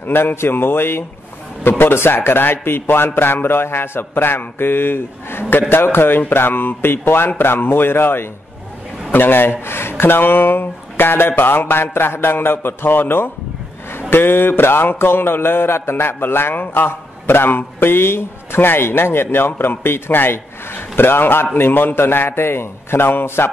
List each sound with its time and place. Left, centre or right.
0.0 s speech: left